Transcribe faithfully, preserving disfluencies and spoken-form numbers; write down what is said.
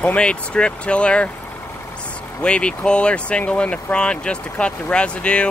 Homemade strip tiller, wavy Kohler single in the front just to cut the residue.